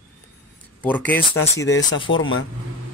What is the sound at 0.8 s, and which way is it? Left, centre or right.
Speech, centre.